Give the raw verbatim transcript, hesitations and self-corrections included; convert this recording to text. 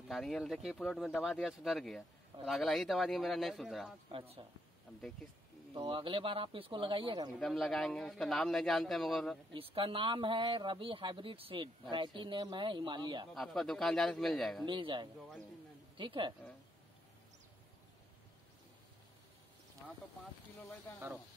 नारियल देखिए प्लॉट में दवा दिया सुधर गया और अगला ही दवा दिया मेरा नहीं सुधरा। अच्छा, अब देखिए तो अगले बार आप इसको लगाइएगा? एकदम लगाएंगे। इसका नाम नहीं जानते मगर इसका नाम है Ravi hybrid seed, variety name है हिमालय। आपका दुकान जाने से मिल जाएगा? मिल जाएगा, ठीक है। हाँ तो पाँच किलो ले।